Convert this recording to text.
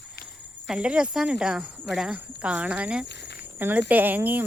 നല്ല രസമാണ് കേട്ടോ ഇവിടെ കാണാൻ. ഞങ്ങൾ തേങ്ങയും.